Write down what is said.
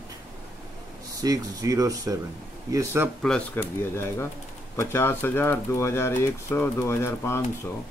607, ये सब प्लस कर दिया जाएगा। 50,000, 2,100, 2,500।